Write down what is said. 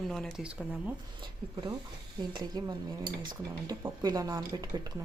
నూనె తీసుకుందాము. ఇప్పుడు దీంట్లోకి మనం ఏమేమి వేసుకున్నామంటే పప్పు ఇలా నానబెట్టి పెట్టుకున్నాం.